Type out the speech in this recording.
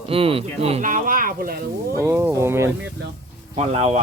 ลาวาพุ่นแหละโอ้ โอ้ บ่แม่น เมตรแล้ว ฮอดลาวา